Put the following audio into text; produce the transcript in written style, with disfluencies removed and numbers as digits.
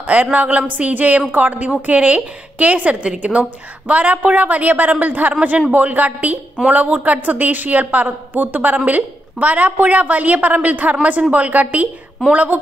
Ernakulam CJM കോടതി മുഖേന കേസെടുത്തിരിക്കുന്നു. വരാപ്പുഴ വലിയപറമ്പിൽ ധർമ്മജൻ ബോൾഗാട്ടി, മുളവൂർക്കാട് സ്വദേശികൾ പൂത്തുപറമ്പിൽ, വരാപ്പുഴ വലിയ പറമ്പിൽ ധർമ്മജൻ ബോൾഗാട്ടി,